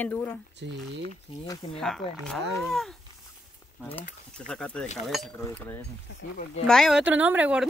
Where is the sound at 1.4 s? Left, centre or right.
Centre.